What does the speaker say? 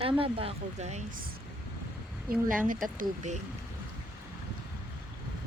Tama ba ako, guys? Yung langit at tubig.